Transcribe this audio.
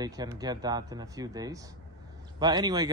They can get that in a few days. But anyway,